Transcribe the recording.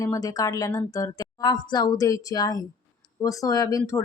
मध्ये काढल्यानंतर वाफ जाऊ द्यायची आहे व सोयाबीन थोडे.